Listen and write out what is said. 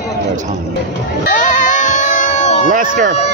No time. Lester.